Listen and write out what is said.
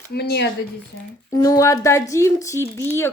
Мне отдадите. Ну, отдадим тебе.